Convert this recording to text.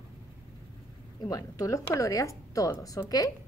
Y bueno, tú los coloreas todos, ¿ok?